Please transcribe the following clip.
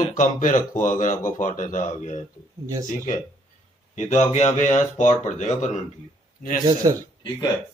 कम पे रखो अगर आपका फॉल्ट ऐसा आ गया है तो। ठीक है, ये तो आपके यहाँ पे यहाँ स्पॉट पड़ जाएगा permanently. Yes sir. ठीक है।